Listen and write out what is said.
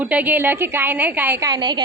कुठं गेलं की काय नाही, काय काय नाही.